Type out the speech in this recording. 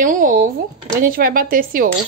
Tem um ovo e a gente vai bater esse ovo.